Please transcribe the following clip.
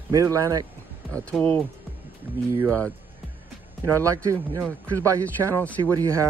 Mid-Atlantic Tool. If you, you know, I'd like to, you know, cruise by his channel, see what he has.